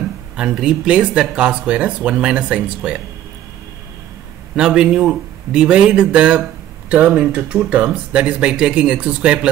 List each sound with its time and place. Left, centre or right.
0.4 s speech: centre
4.6 s speech: centre